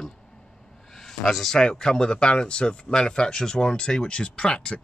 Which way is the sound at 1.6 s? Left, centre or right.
Centre.